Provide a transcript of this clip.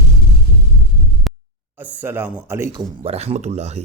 அஸ்ஸலாமு அலைக்கும் வரஹ்மத்துல்லாஹி.